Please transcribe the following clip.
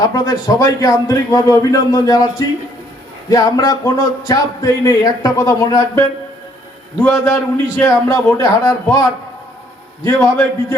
আপনাদের সবাইকে আন্তরিকভাবে অভিনন্দন জানাচ্ছি যে আমরা কোনো চাপ দেই নেই। একটা কথা মনে রাখবেন, 2019-এ আমরা ভোটে হারার পর যেভাবে বিজেপি।